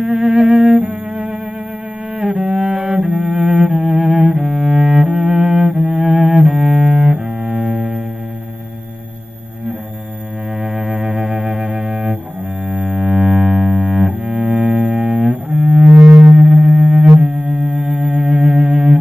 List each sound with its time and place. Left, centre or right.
0.0 s cello: right
0.3 s music: right
2.1 s cello: right
3.6 s cello: right
5.0 s cello: right
6.5 s double bass: right
7.1 s double bass: right
7.6 s music: right
10.6 s double bass: centre
12.6 s music: right
14.0 s double bass: right
16.0 s sine wave: centre
16.3 s music: right
17.2 s humming: right